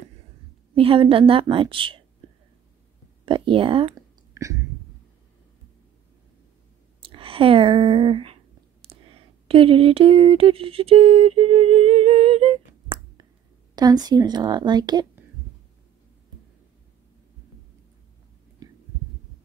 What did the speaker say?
We haven't done that much. But yeah. Hair. Do do do do do do do do do do. That seems a lot like it.